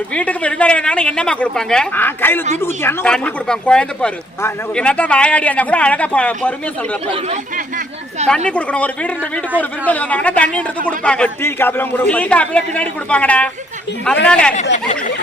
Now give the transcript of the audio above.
வீட்டுக்கு விருந்தாளி வந்தாங்கன்னா என்னம்மா கொடுப்பாங்க? கையில துட்டு குத்தி என்ன தண்ணி கொடுப்பாங்க. குழந்தை பாரு, என்னதான் வாயாடி இருந்தா கூட அழகா பொறுமையா சொல்ற பாரு. தண்ணி கொடுக்கணும். ஒரு வீடுன்ற வீட்டுக்கு ஒரு விருந்தாளி வந்தாங்கன்னா தண்ணின்றது கொடுப்பாங்க. டீ காப்பிலாம் கூட டீ காப்பில பின்னாடி கொடுப்பாங்கடா. அதனால.